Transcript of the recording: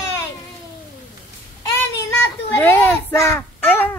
N natureza. É.